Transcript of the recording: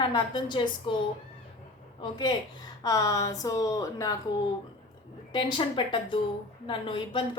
నన్ను అర్థం చేసుకో, ఓకే, సో నాకు టెన్షన్ పెట్టద్దు, నన్ను ఇబ్బంది.